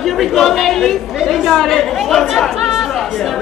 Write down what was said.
Here we go, ladies. They got it. One time, just for us.